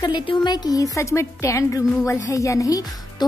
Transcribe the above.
कर लेती हूँ मैं कि ये सच में टैन रिमूवल है या नहीं। तो।